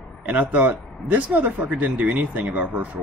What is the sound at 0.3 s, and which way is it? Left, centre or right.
Speech, right.